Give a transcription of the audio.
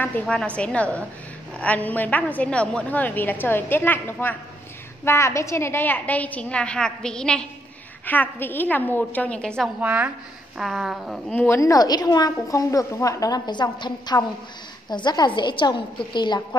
Thì hoa nó sẽ nở, miền Bắc nó sẽ nở muộn hơn vì là trời tiết lạnh đúng không ạ? Và bên trên này đây ạ, đây chính là hạc vĩ này. Hạc vĩ là một trong những cái dòng hoa muốn nở ít hoa cũng không được đúng không ạ? Đó là một cái dòng thân thòng rất là dễ trồng, cực kỳ là khỏe.